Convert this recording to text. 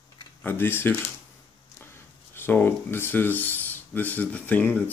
Adhesive. So this is the thing.